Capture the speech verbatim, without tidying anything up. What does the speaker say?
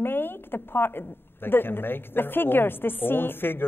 Make the part, the, They can make the, the figures, the own, own figures.